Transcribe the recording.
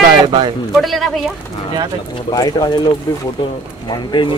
Bye bye. Photo लेना भैया। Bite वाले लोग भी फोटो मांगते ही नहीं।